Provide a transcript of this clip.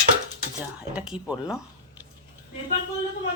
যা, এটা কি পড়লো?